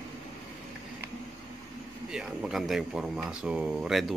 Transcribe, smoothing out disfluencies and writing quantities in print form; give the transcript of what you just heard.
Yan, maganda yung forma. So, red.